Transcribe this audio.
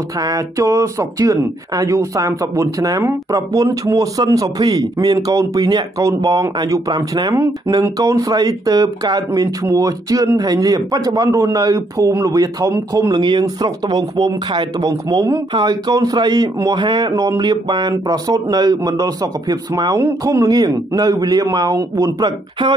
ថាជុលសុកជឿន អាយុ34ឆ្នាំ ប្រពន្ធឈ្មោះស៊ិនសុភី មានកូន2នាក់ កូនបងអាយុ5ឆ្នាំ និងកូនស្រីទើបកើតមានឈ្មោះជឿនហេងលៀប។ បច្ចុប្បន្នរស់នៅភូមិល្វាធំ ឃុំល្ងៀង ស្រុកត្បូងឃ្មុំ ខេត្តត្បូងឃ្មុំ ហើយកូនស្រីមហានាំលៀបបានប្រសូតនៅមណ្ឌលសុខភាពស្មោង ឃុំល្ងៀង នៅវេលាម៉ោង4ព្រឹក ហើយ។